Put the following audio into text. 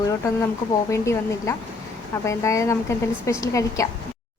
ദൂരോട്ടൊന്നും നമുക്ക് പോവേണ്ടി വന്നില്ല. അപ്പോൾ എന്തായാലും നമുക്ക് എന്തെങ്കിലും സ്പെഷ്യൽ കഴിക്കാം.